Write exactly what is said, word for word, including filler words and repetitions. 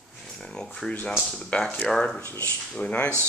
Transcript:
And then we'll cruise out to the backyard, which is really nice.